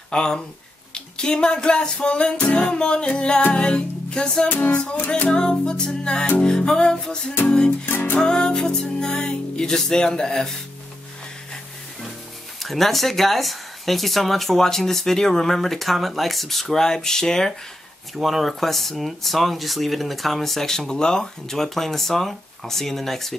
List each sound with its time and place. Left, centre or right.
0.1 s speech: centre
0.9 s music: centre
4.5 s music: left
5.3 s music: centre
7.9 s music: left
8.2 s music: centre
12.5 s speech: centre
18.1 s speech: centre